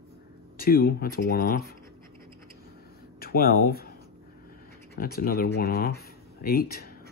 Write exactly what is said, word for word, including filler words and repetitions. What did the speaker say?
Two, that's a one-off. twelve, that's another one-off. Eight.